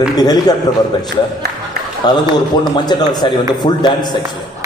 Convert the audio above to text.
ரெண்டு ஹெலிகாப்டர் வருது ஆக்சுவலாக. அதுல வந்து ஒரு பொண்ணு மஞ்சள் கலர் சாரி வந்து ஃபுல் டான்ஸ் ஆக்சுவலாக.